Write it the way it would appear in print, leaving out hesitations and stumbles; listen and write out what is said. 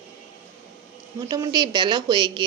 মোটামুটি বেলা হয়ে গিয়ে।